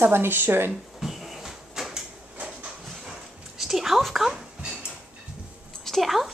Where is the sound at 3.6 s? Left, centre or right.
Centre.